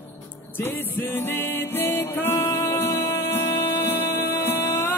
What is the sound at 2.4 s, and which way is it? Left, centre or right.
Music, left.